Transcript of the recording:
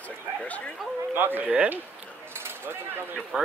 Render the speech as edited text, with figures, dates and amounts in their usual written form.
You did? Your first?